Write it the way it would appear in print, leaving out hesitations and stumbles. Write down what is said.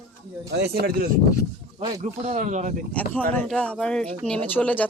এখন আমরা আবার নেমে চলে যাচ্ছি।